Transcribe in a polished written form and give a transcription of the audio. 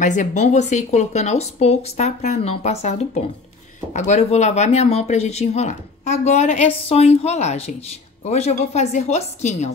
Mas é bom você ir colocando aos poucos, tá? Pra não passar do ponto. Agora eu vou lavar minha mão pra gente enrolar. Agora é só enrolar, gente. Hoje eu vou fazer rosquinha, ó.